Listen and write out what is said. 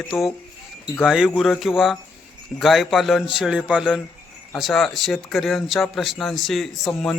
तो गाई गुरं किंवा गायपालन, शेळीपालन अशा शेतकऱ्यांच्या प्रश्नांशी संबंधित.